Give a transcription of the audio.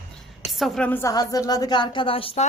Soframızı hazırladık arkadaşlar.